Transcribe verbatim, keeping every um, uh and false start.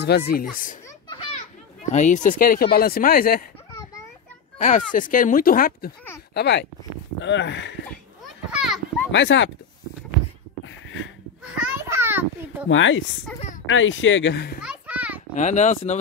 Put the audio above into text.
Vasilhas. Aí, vocês querem que eu balance mais, é? Ah, vocês querem muito rápido? Tá, vai. Ah. Muito rápido. Mais rápido. Mais rápido. Mais? Aí chega. Mais rápido. Ah, não, senão